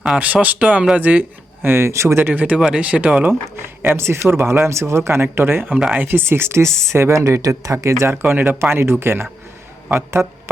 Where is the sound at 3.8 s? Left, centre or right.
Right.